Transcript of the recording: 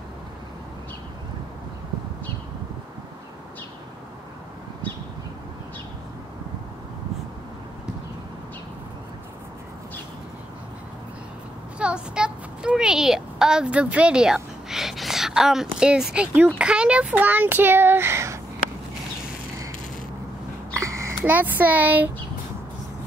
So step 3 of the video is you kind of want to, let's say,